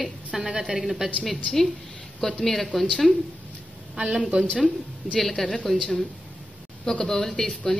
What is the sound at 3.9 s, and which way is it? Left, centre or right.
Speech, right.